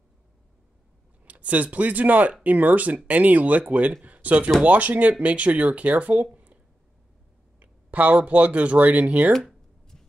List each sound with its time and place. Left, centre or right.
1.2 s speech: right
6.3 s a sound: right
7.6 s speech: right